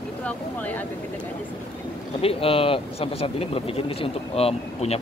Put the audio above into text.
Itu aku mulai agak gedek aja sih. Tapi sampai saat ini berpikir nggak sih untuk punya